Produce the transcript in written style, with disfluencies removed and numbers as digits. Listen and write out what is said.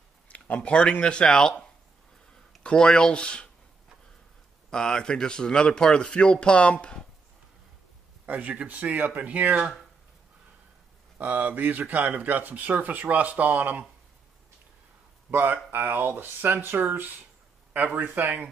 I'm parting this out. Coils. I think this is another part of the fuel pump. As you can see up in here, these are kind of got some surface rust on them. But all the sensors, everything.